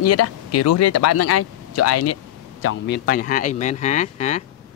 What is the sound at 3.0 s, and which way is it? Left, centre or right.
Speech, left.